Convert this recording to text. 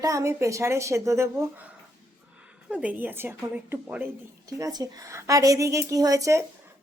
আমি প্রেশারে সেদ্ধ দেবো, দেরি আছে এখন, একটু পরেই দিই, ঠিক আছে। আর এদিকে কি হয়েছে,